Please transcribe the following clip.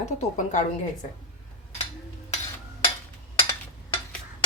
तर तो पण काढून घ्यायचा आहे.